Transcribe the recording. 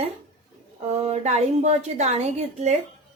डाळिंबाचे दाणे घेतले.